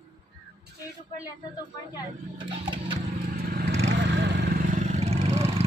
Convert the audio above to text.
પેટ ઉપર લેશો તો પણ ચાલશે.